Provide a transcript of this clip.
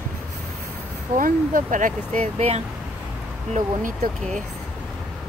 Fondo para que ustedes vean lo bonito que es.